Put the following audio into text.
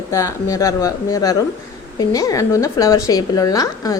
മിററും പിന്നെ 2-3 ഫ്ലവർ ഷേപ്പിലുള്ള.